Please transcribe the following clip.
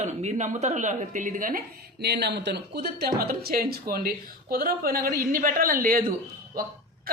మీరు నమ్ముతారో లేదో తెలియదు కానీ నేను నమ్ముతాను. కుదిరితే మాత్రం చేయించుకోండి, కుదరకపోయినా కూడా ఇన్ని పెట్టాలని లేదు. ఒక్క